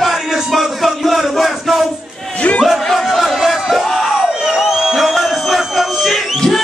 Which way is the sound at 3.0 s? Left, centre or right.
Centre.